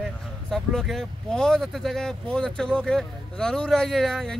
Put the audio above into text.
सब लोग है, बहुत अच्छी जगह है, बहुत अच्छे लोग है, जरूर आइए यहाँ।